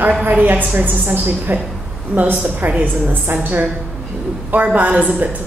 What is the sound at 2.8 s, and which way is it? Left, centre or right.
Speech, right.